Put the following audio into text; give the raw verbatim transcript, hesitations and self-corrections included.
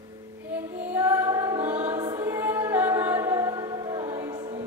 Heti armaan siellä mä kohtaisin.